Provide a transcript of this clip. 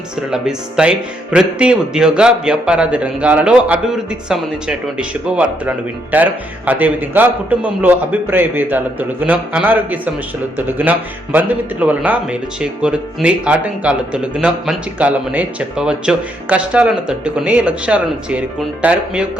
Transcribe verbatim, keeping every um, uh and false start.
లభిస్తాయి. వృత్తి, ఉద్యోగ, వ్యాపారాది రంగాలలో అభివృద్ధికి సంబంధించినటువంటి శుభవార్తలను వింటారు. అదేవిధంగా కుటుంబంలో అభిప్రాయ భేదాల తొలగున, అనారోగ్య సమస్యలు తొలగున, బంధుమిత్రుల వలన మేలు చేకూరుతుంది. ఆటంకాలు తొలగున, మంచి కాలమనే చెప్పవచ్చు. కష్టాలను తట్టుకుని లక్ష్యాలను చేరుకుంటారు. మీ యొక్క.